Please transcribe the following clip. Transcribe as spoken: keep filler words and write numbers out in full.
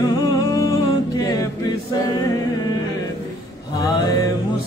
के पिसर हाय।